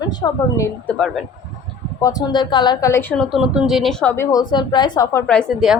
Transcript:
সবভাবে নিয়ে নিতে পারবেন। পছন্দের কালার কালেকশন, নতুন নতুন জিনিস সবই wholesale price, offer প্রাইসে দেওয়া।